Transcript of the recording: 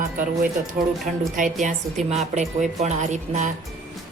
કરવું હોય તો થોડું ઠંડુ થાય ત્યાં સુધીમાં આપણે કોઈ પણ આ રીતના.